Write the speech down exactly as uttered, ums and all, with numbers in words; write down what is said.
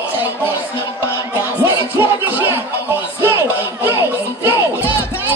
Where the twerkers at? Go, go, go!